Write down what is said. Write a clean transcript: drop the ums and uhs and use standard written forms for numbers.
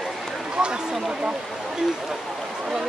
Tässä on.